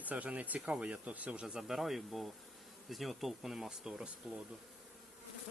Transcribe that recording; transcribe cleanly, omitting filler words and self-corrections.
Це вже не цікаво, я то все вже забираю, бо з нього толку нема, з того розплоду.